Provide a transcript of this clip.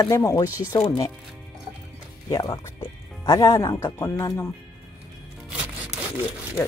でも美味しそうね。やわくて。あら、なんかこんなの。よ。